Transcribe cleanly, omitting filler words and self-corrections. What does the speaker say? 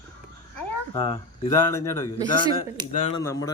ആ, ഇതാണ് ഇങ്ങോട്ട് നോക്ക്. ഇതാണ് നമ്മുടെ.